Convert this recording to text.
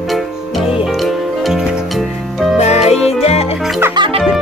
Bayi ya? Bayi.